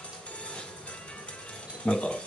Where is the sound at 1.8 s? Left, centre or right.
Left.